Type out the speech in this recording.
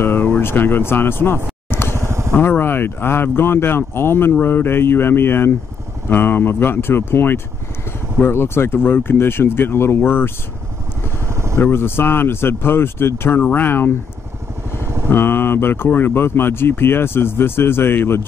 So we're just gonna go ahead and sign this one off. All right, I've gone down Aumen Road, Aumen. I've gotten to a point where it looks like the road conditions getting a little worse. There was a sign that said posted, turn around. But according to both my GPSs, this is a